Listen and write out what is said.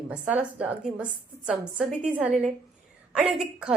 मसाला सुद्धा अगदी मस्त चमचमीती झालेले आणि अगदी.